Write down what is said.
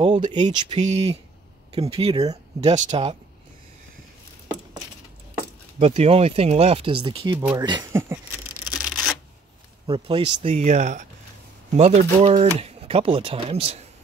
Old HP computer, desktop, but the only thing left is the keyboard. Replaced the motherboard a couple of times.